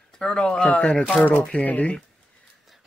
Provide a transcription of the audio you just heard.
Turtle, Some kind of turtle candy.